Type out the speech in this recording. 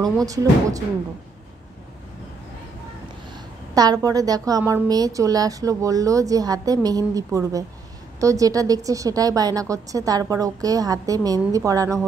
গরমও ছিল প্রচণ্ড। তারপরে দেখো আমার মেয়ে চলে আসলো, বলল যে হাতে মেহেন্দি পরবে। তো যেটা দেখছে সেটাই বায়না করছে। তারপরে ওকে হাতে মেহেন্দি পরানো।